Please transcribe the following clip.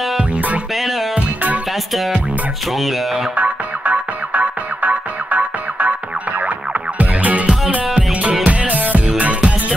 Better, faster, stronger. Work it harder, make it better, do it faster.